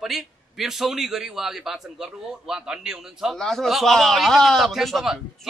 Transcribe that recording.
पनि बिर्सौनी गरी उहाँले वाचन गर्नुभयो। उहाँ धन्य हुनुहुन्छ। र अब अलिकति तथ्याङ्कमा।